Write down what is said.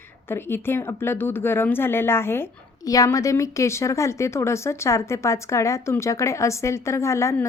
तर इथे आपलं दूध गरम झालेलं आहे. यामध्ये मी केशर घालते थोडंसं, 4 ते 5 काड्या. तुमच्याकडे असेल तर घाला.